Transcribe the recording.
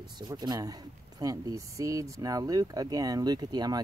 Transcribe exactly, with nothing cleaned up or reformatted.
So we're gonna plant these seeds. Now Luke, again, Luke at the M I.